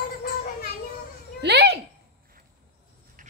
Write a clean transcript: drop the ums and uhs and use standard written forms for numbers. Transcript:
Linh.